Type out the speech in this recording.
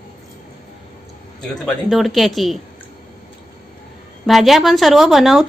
ही कसली भाजी? दोडक्याची भाजी आपण सर्व बनवतो.